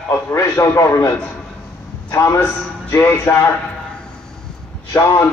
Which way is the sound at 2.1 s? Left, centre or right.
Left.